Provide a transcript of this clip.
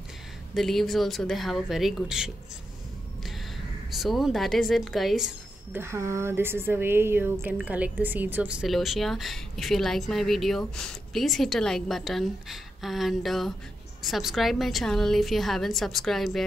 The leaves also, they have a very good shape. So that is it, guys. This is the way you can collect the seeds of Celosia. If you like my video, please hit a like button and subscribe my channel if you haven't subscribed yet.